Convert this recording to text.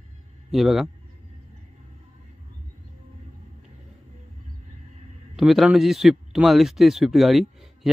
हे बघा. तर मित्रांनो, जी स्विफ्ट तुम्हाला दिसते, स्विफ्ट गाडी.